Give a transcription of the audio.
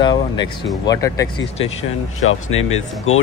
Tower next to water taxi station. Shop's name is Gold.